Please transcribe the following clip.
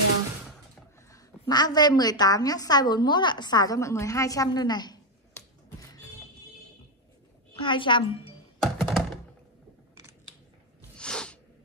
Mã V18 nhé, size 41 ạ, xả cho mọi người 200 thôi này. 200.